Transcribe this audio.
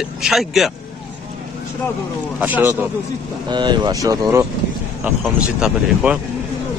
Cḥal yegga? 10 duru. 10 duru. Aywa, 10 duru. Aqa-wem zi ṭṭabla, الإخوان.